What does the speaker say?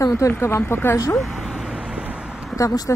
Только вам покажу, потому что